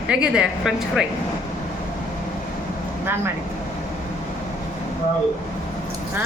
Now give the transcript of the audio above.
ಹೇಗಿದೆ French fry? ನಾನು ಮಾಡಿದ್ದು.